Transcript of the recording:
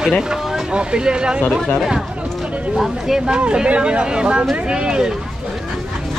Kini? Oh, pili lang. Sari-sari. Bangsi, bangsi, bangsi, bangsi.